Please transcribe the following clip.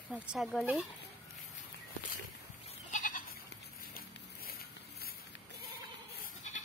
ছাগলী।